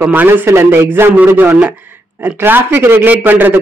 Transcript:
இப்போ மனசுல இந்த எக்ஸாம் முடிஞ்ச உடனே டிராஃபிக் ரெகுலேட் பண்றது.